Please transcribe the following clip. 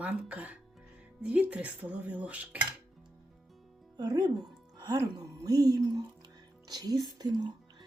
Манка 2-3 столові ложки. Рибу гарно миємо, чистимо.